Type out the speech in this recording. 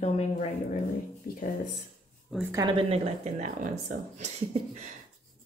Filming regularly because we've kind of been neglecting that one, so.